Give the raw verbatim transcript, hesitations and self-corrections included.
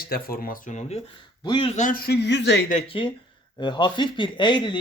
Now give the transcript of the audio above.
Deformasyon oluyor. Bu yüzden şu yüzeydeki e, hafif bir eğriliği.